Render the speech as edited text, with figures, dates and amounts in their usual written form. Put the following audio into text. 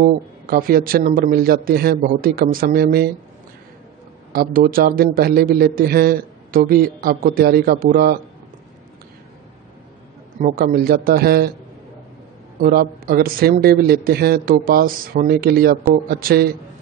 काफ़ी अच्छे नंबर मिल जाते हैं बहुत ही कम समय में। आप 2-4 दिन पहले भी लेते हैं तो भी आपको तैयारी का पूरा मौका मिल जाता है, और आप अगर सेम डे भी लेते हैं तो पास होने के लिए आपको अच्छे।